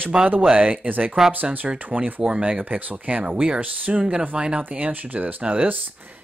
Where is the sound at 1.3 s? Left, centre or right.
Right.